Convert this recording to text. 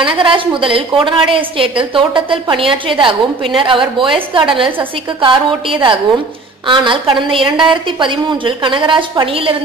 கனகராஜ் முதலில் கோடநாடு எஸ்டேட்டில் தோட்டத்தில் பணியாற்றியதாகவும் பின்னர் அவர் போயஸ் கார்டனில் சசிக்கு கார் ஓட்டியதாகவும், ஆனால் கடந்த 2013 கனகராஜ் பணியிலிருந்து